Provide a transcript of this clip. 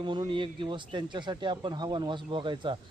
म्हणून एक दिवस त्यांच्यासाठी आपण हा वनवास भोगायचा.